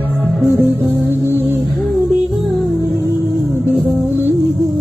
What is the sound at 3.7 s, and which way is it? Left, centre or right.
Music, right.